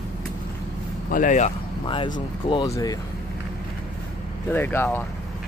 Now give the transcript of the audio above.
Olha aí, ó. Mais um close aí, ó. Que legal, ó.